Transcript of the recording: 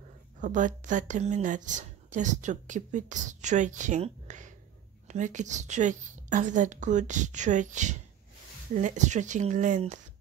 for about 30 minutes, just to keep it stretching, to make it stretch, have that good stretching length.